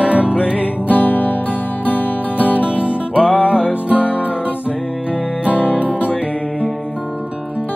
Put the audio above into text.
Place. Wash my sin away.